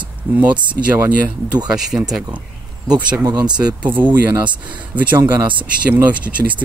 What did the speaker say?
Moc i działanie Ducha Świętego. Bóg Wszechmogący powołuje nas, wyciąga nas z ciemności, czyli z tych